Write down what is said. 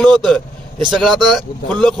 होतं ते सगळं आता खुल्लं.